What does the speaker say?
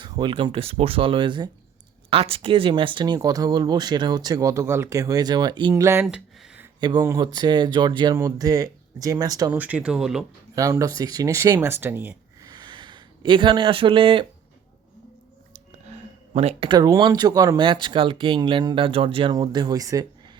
Welcome to sports অলওয়েজে। আজকে যে ম্যাচটা নিয়ে কথা বলবো সেটা হচ্ছে গতকালকে হয়ে যাওয়া ইংল্যান্ড এবং হচ্ছে জর্জিয়ার মধ্যে যে ম্যাচটা অনুষ্ঠিত হলো রাউন্ড অফ 16-এ, সেই ম্যাচটা নিয়ে। এখানে আসলে মানে একটা রোমাঞ্চকর ম্যাচ কালকে ইংল্যান্ড আর জর্জিয়ার মধ্যে হয়েছে।